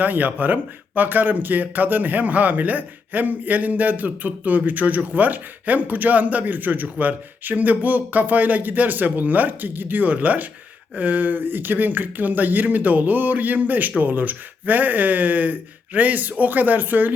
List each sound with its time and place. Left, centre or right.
0.0 s speech: right